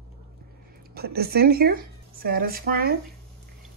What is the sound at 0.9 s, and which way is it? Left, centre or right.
Speech, right.